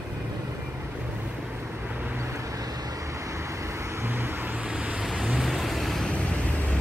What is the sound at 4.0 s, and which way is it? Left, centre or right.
Vehicle, right.